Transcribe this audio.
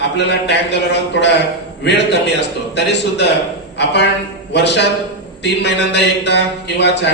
आपल्याला टाइम द्यायला थोडा वेळ कमी असतो, तरी सुद्धा आपण वर्षात 3 महिन्यांदा एकदा किंवा 4.